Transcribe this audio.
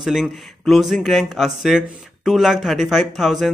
Closing rank আসছে 2,35,000।